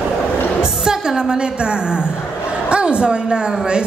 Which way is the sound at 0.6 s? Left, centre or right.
Centre.